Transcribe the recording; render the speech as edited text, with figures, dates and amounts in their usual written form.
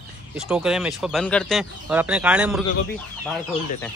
इस टोकरे में इसको बंद करते हैं और अपने काणे मुर्गे को भी बाहर खोल देते हैं।